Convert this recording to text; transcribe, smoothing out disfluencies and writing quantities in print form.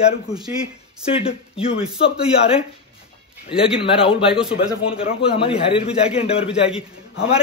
खुशी, सिड, यूवी सब तैयार है। लेकिन मैं राहुल भाई को सुबह से फोन कर रहा हूँ, हमारी हैरियर भी जाएगी, एंडेवर भी जाएगी। हमारे।